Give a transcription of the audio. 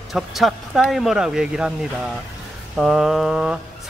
접착 프라이머라고 얘기를 합니다.